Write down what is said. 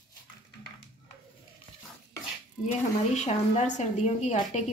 ये हमारी शानदार सर्दियों की आटे की।